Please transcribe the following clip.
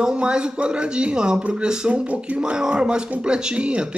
Mais o quadradinho, é uma progressão um pouquinho maior, mais completinha.